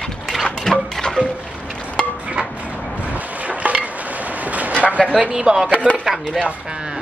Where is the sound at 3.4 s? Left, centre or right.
Right.